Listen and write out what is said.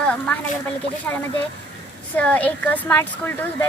महानगरपालिकेच्या शाळेमध्ये एक smart school to.